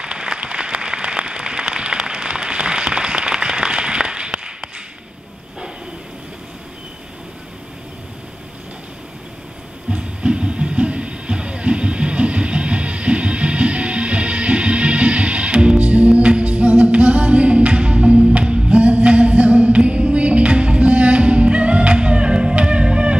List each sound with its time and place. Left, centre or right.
0.0 s applause: centre
9.8 s music: centre